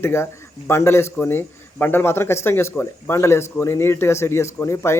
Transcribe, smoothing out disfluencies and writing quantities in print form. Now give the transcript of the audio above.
నీట్గా బండలు వేసుకొని, బండలు మాత్రం ఖచ్చితంగా వేసుకోవాలి. బండలు వేసుకొని నీట్గా సెట్ చేసుకొని పైన.